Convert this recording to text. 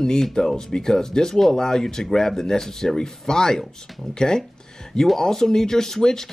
Need those because this will allow you to grab the necessary files, okay? You will also need your switch.